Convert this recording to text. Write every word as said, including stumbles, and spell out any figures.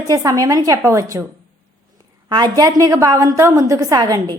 వచ్చే సమయమని చెప్పవచ్చు. ఆధ్యాత్మిక భావంతో ముందుకు సాగండి.